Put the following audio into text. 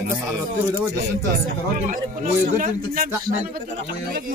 تعرضت له دوت، بس انت راجل وقدرت انت تستحمل.